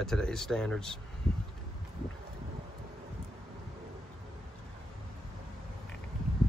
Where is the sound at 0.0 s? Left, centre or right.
Centre.